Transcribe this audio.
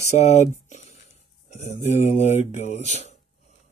Side, and the other leg goes.